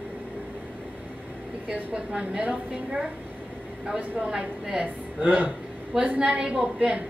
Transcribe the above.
Because with my middle finger, I was going like this. Was not able to bend.